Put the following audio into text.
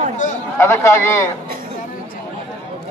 ಅದಕ್ಕಾಗಿ.